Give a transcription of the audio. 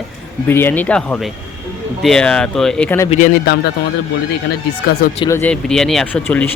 বিরিয়ানিটা হবে। তো এখানে বিরিয়ানির দামটা তোমাদের বলে দিই। এখানে ডিসকাস হচ্ছিলো যে বিরিয়ানি 140।